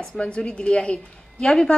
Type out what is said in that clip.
मंजुरी दिली आहे. या विभाग.